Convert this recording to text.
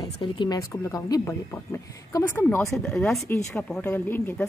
इसका, लेकिन मैं इसको लगाऊंगी बड़े पॉट में। कम से कम 9 से 10 इंच का पॉट अगर लेंगे, 10।